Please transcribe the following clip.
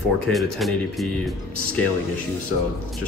4K to 1080p scaling issue, so just